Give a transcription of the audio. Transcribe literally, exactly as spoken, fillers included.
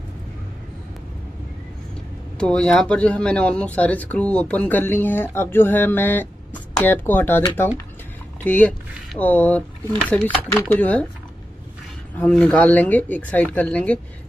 तो यहाँ पर जो है मैंने ऑलमोस्ट सारे स्क्रू ओपन कर लिए हैं। अब जो है मैं इस कैप को हटा देता हूँ, ठीक है, और इन सभी स्क्रू को जो है हम निकाल लेंगे, एक साइड कर लेंगे।